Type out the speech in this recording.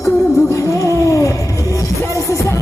കുറുമ്പുകളെ.